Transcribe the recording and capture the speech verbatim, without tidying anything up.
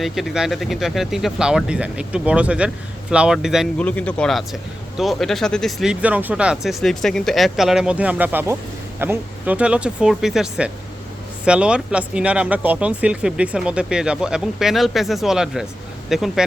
এই ডিজাইনটাতে কিন্তু এখানে তিনটে ফ্লাওয়ার ডিজাইন, একটু বড় সাইজের ফ্লাওয়ার ডিজাইনগুলো কিন্তু করা আছে। তো এটার সাথে যে স্লিভসের অংশটা আছে, স্লিভসটা কিন্তু এক কালারের মধ্যে আমরা পাবো এবং টোটাল হচ্ছে ফোর পিসের set. Salwar plus inner আমরা কটন সিল্ক ফেব্রিক্সের মধ্যে পেয়ে যাব এবং প্যানেল প্যাসেসওয়ালা ড্রেস। দেখুন।